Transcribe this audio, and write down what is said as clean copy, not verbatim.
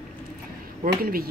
We're going to be